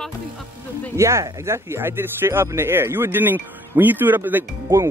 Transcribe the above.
Tossing up the thing. Yeah, exactly. I did it straight up in the air. You were doing, when you threw it up, it's like going